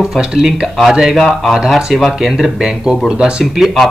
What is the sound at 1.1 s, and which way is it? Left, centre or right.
Speech, centre.